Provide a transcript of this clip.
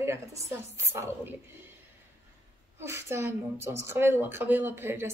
რაღაცა სასწაული. უფ, ძალიან მომწონს ყველაფერი.